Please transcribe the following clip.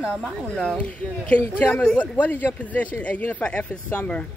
I don't know. Can you tell me what is your position at Unified Efforts Summer?